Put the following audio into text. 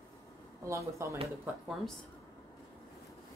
along with all my other platforms.